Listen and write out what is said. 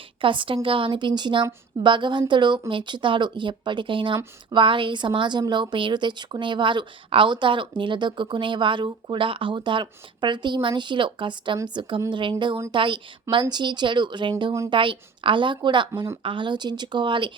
కష్టంగా అనిపించిన భగవంతుడు మెచ్చుతాడు. ఎప్పటికైనా వారే సమాజంలో పేరు తెచ్చుకునేవారు అవుతారు, నిలదొక్కునేవారు కూడా అవుతారు. ప్రతి మనిషిలో కష్టం సుఖం రెండు ఉంటాయి, మంచి చెడు రెండు ఉంటాయి. అలా కూడా మనం ఆలోచించుకోవాలి.